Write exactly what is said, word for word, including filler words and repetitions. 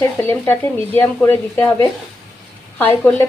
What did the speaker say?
ফ্লেমটাকে মিডিয়াম করে দিতে হবে, হাই করলে।